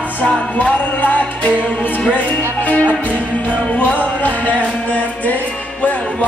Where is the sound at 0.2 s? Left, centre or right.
Left.